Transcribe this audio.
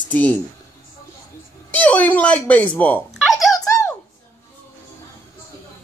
You don't even like baseball. I do too.